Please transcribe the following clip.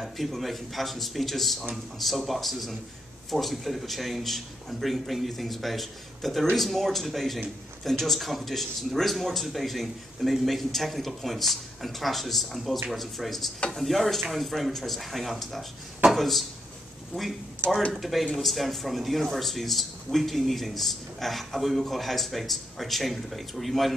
People making passionate speeches on soapboxes and forcing political change and bringing new things about, that there is more to debating than just competitions, and there is more to debating than maybe making technical points and clashes and buzzwords and phrases. And the Irish Times very much tries to hang on to that, because our debating would stem from, in the universities, weekly meetings, what we would call house debates or chamber debates, where you might